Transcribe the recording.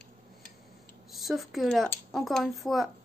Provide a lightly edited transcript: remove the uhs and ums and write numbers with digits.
Sauf que là, encore une fois,